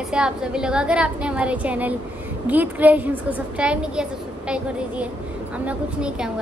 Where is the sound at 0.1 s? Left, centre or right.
Centre.